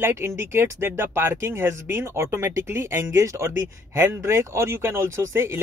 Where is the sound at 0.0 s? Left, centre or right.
Right.